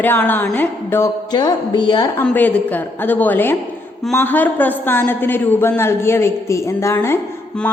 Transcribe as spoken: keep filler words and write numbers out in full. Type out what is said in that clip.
ഒരാളാണ് doctor B R Ambedkar. അതുപോലെ മഹർ പ്രസ്ഥാനത്തിന് രൂപം നൽകിയ വ്യക്തി എന്താണ്?